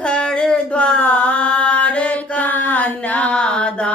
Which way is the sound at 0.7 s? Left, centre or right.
Left.